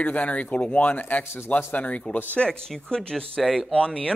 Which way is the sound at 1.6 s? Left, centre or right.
Left.